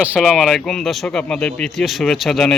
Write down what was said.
আসসালামু আলাইকুম দর্শক, আপনাদের প্রীতি ও শুভেচ্ছা জানিয়ে।